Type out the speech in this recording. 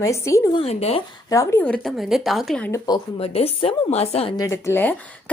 சீனுவை அந்த ரவுடி ஒருத்தன் வந்து தாக்கலான்னு போகும்போது செம மாசம் அந்த இடத்துல.